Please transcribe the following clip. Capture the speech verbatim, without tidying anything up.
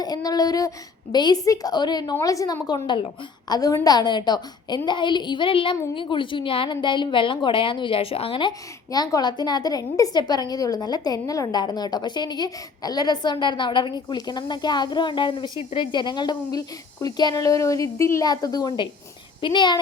എന്നുള്ളൊരു ബേസിക് ഒരു നോളജ് നമുക്കുണ്ടല്ലോ, അതുകൊണ്ടാണ് കേട്ടോ. എന്തായാലും ഇവരെല്ലാം മുങ്ങി കുളിച്ചു, ഞാൻ എന്തായാലും വെള്ളം കുടയാമെന്ന് വിചാരിച്ചു. അങ്ങനെ ഞാൻ കുളത്തിനകത്ത് രണ്ട് സ്റ്റെപ്പ് ഇറങ്ങിയതേ ഉള്ളൂ. നല്ല തെന്നലുണ്ടായിരുന്നു കേട്ടോ. പക്ഷേ എനിക്ക് നല്ല രസമുണ്ടായിരുന്നു അവിടെ ഇറങ്ങി കുളിക്കണം എന്നൊക്കെ ആഗ്രഹം ഉണ്ടായിരുന്നു. പക്ഷേ ഇത്രയും ജനങ്ങളുടെ മുമ്പിൽ കുളിക്കാനുള്ള ഒരു ഒരു ഇതില്ലാത്തത് കൊണ്ടേ. പിന്നെയാണ്.